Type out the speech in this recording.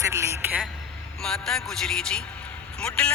سرلیکھ ہے ماتا گجری جی مڈھلا۔